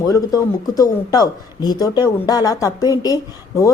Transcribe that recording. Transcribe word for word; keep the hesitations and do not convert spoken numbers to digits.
మూలుగుతూ ముక్కుతూ ఉంటావు. నీతోటే ఉండాలా, తప్పేంటి? నోరు.